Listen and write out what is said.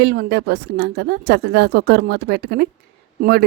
నీళ్ళు ముందే పోసుకున్నాం కదా, చక్కగా కుక్కర్ మూత పెట్టుకుని 3